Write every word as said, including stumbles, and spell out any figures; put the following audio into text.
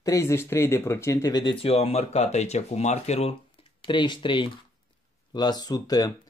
treizeci și trei la sută, vedeți, eu am marcat aici cu markerul, treizeci și trei la sută.